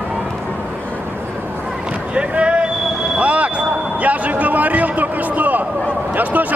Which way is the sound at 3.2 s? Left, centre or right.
Right.